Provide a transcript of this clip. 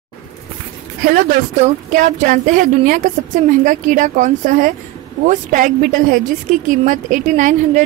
Hello दोस्तों, क्या आप जानते हैं दुनिया का सबसे महंगा कीड़ा कौन सा है? वो स्टैग बीटल है, जिसकी कीमत 8900।